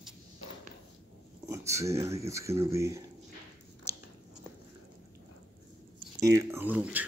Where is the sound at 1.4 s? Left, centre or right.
Centre.